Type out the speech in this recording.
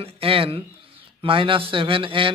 N minus 7 n.